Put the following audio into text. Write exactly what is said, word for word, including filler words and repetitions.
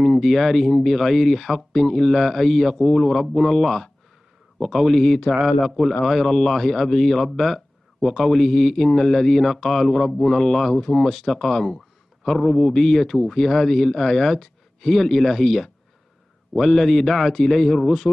من ديارهم بغير حق إلا أن يقولوا ربنا الله، وقوله تعالى: قل أغير الله أبغي ربا، وقوله: إن الذين قالوا ربنا الله ثم استقاموا. فالربوبية في هذه الآيات هي الإلهية، والذي دعت إليه الرسل.